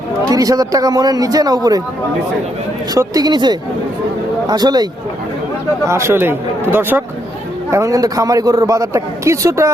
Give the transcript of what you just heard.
30,000 টাকা মনের নিচে না উপরে? সত্যি কি নিচে? আসলেই আসলেই। তো দর্শক, এখন কিন্তু খামারি গরুর বাজারটা কিছুটা।